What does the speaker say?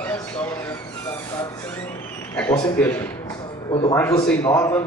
É, com certeza. Quanto mais você inova,